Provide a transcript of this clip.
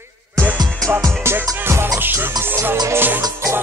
My Chevy 724.